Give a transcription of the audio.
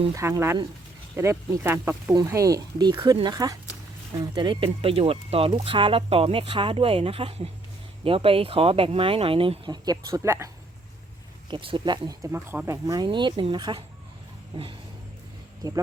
ทางร้านจะได้มีการปรับปรุงให้ดีขึ้นนะคะ จะได้เป็นประโยชน์ต่อลูกค้าและต่อแม่ค้าด้วยนะคะ เดี๋ยวไปขอแบ่งไม้หน่อยนึงเก็บสุดละ เก็บสุดละเนี่ยจะมาขอแบ่งไม้นิดนึงนะคะ เก็บแล้ว